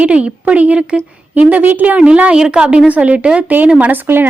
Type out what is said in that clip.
வீடு இப்படி இருக்கு, இந்த வீட்லயும் நிலா இருக்கா அப்படின்னு சொல்லிட்டு தேனு மனசுக்குள்ளே.